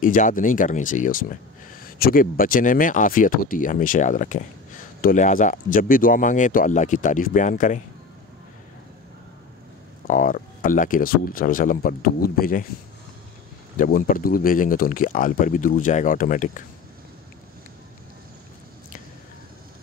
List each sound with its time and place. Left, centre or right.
0.0 s speech: left
10.0 s speech: left
13.7 s speech: left